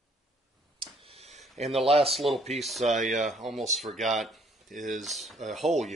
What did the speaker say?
And the last little piece I almost forgot is a hole you